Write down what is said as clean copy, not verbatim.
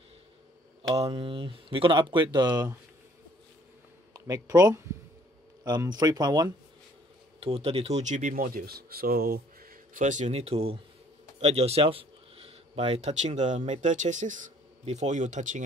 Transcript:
We're gonna upgrade the Mac Pro 3.1 to 32 GB modules. So first you need to add yourself by touching the metal chassis before you touching.